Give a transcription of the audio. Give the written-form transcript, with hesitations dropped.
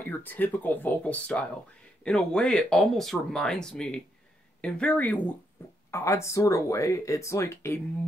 Your typical vocal style. In a way, it almost reminds me, in very odd sort of way, it's like a